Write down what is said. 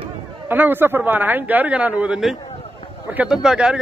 Annagu safar baan ahayn, gaarigan aanu wadanay. Marka dad baa gaariga.